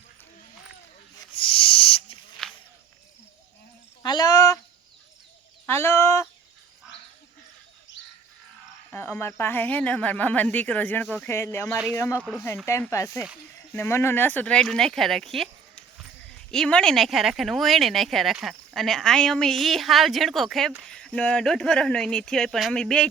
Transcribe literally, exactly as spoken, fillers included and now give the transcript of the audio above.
હાલો હાલો, અમાર પાસે હે ને અમારા મામાનો દીકરો ઝીણકો ખે, એટલે અમારે ઈ રમકડું હે ને ટાઈમ પાસ હે ને મનુને અસુટ રાયડું નાખ્યા રાખીએ. ઈ મણી નાખ્યા રાખે ને હું એને નાખ્યા રાખા. અને આય અમે ઈ હાવ ઝીણકો ખે, દોઢ વર્ષનો નહીં થયો હોય, પણ અમે બે.